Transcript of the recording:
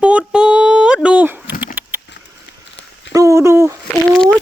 ปูดปูดดู ดูดูโอ้ย